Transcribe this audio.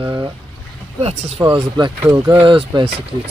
That's as far as the Black Pearl goes. Basically,